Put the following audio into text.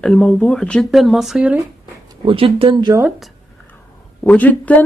الموضوع جدا مصيري وجدا جاد وجدا.